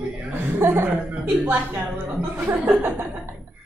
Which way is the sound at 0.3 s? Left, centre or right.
Right.